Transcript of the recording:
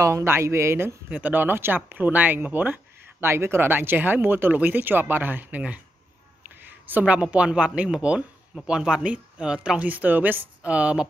ងដៃវាអីហ្នឹងទៅដល់នោះចាប់ខ្លួនឯងបងប្អូនណាដៃវាក៏ដាក់ចេះហើយមួលទៅលវិសទៅជាប់បាត់ហើយហ្នឹងហើយសម្រាប់1000វ៉ាត់នេះបងប្អូន1000វ៉ាត់នេះ transistor វា។